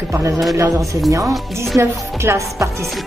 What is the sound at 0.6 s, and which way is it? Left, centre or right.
Music, right.